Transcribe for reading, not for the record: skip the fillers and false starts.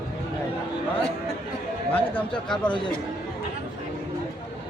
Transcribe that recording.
ভাঙি দাম চা কারবার হয়ে যাবে।